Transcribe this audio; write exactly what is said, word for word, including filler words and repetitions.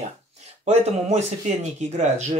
Поэтому мой соперник играет жэ